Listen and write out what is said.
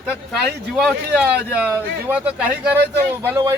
तर काही जीवाचं काही करायचं भलं वाईट.